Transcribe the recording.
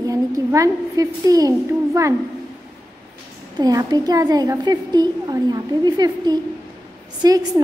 यानी कि 150 इंटू 1, तो यहाँ पे क्या आ जाएगा 50 और यहाँ पे भी 50। 6।